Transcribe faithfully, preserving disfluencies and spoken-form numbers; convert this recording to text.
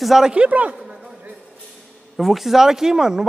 Esses aros aqui, bro. Eu vou com esses aros aqui, mano. Não.